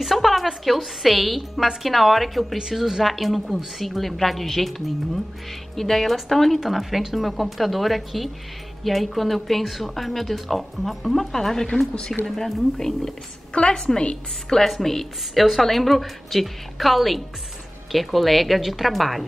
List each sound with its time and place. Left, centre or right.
0.0 s a woman's voice: centre
6.6 s speech: centre
11.3 s a woman's voice: centre
13.5 s a woman's voice: left
14.6 s a woman's voice: centre